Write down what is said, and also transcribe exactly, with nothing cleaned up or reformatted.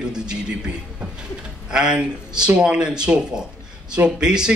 To the G D P, and so on and so forth. So basic.